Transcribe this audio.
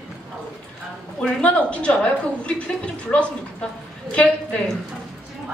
얼마나 웃긴 줄 알아요? 그 우리 부대표 좀 불러왔으면 좋겠다. 네.